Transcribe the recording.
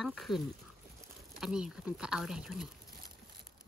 ลังขึ้น อันนี้ก็เป็นตาเอาได้อยู่นี่